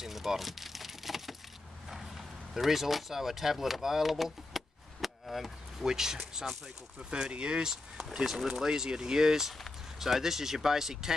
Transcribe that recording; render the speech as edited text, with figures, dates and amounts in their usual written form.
In the bottom. There is also a tablet available, which some people prefer to use. It is a little easier to use. So this is your basic